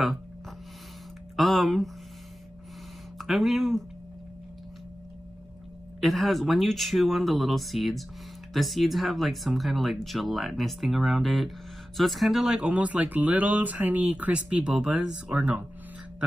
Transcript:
I mean, it has, when you chew on the little seeds, the seeds have like some kind of like gelatinous thing around it. So it's kind of like almost like little tiny crispy bobas, or no,